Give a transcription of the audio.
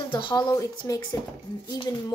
The holo, it makes it even more.